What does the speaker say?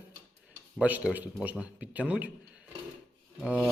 Бачите, ось тут можна підтягнути.